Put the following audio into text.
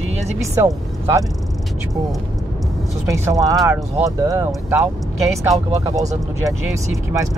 exibição, sabe? Tipo, suspensão a ar, uns rodão e tal. Que é esse carro que eu vou acabar usando no dia a dia, e o Civic mais pra